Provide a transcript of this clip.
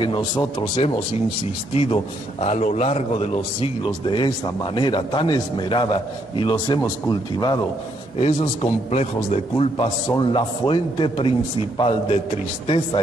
Que nosotros hemos insistido a lo largo de los siglos de esa manera tan esmerada y los hemos cultivado, esos complejos de culpa son la fuente principal de tristeza.